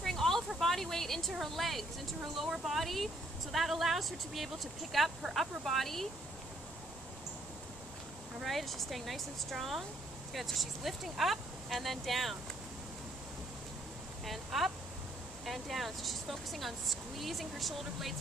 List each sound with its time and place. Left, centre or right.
0.0 s a sound: centre
1.4 s speech: centre
8.4 s speech: centre
14.2 s speech: centre